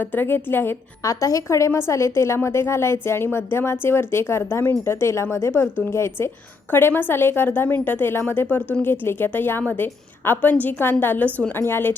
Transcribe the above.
एकत्र घेतले आहेत. आता हे खडे मसाले तेलामध्ये घालायचे आणि मध्यम आचेवरती एक अर्धा मिनटं तेलामध्ये परतून घ्यायचे. खडे मसाले एक अर्धा मिनटं तेलामध्ये परतून घेतले की आता यामध्ये आपण जी कांदा, लसूण आणि आल्याची